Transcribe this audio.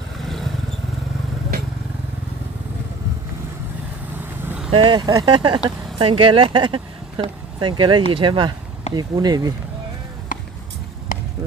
ဆိုင်ကယ်လည်း ရေထဲမှာ ရေကူးနေပြီ။